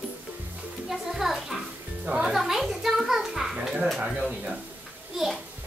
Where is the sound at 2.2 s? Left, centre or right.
Centre.